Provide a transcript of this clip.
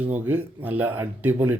നോക്ക്, നല്ല അടിപൊളി.